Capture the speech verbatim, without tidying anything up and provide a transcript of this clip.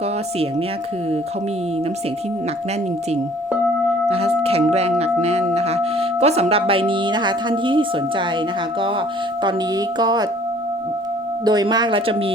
ก็เสียงเนี่ยคือเขามีน้ำเสียงที่หนักแน่นจริงๆนะคะแข็งแรงหนักแน่นนะคะ ก็สำหรับใบนี้นะคะ ท่านที่สนใจนะคะ ก็ตอนนี้ก็ โดยมากแล้วจะมี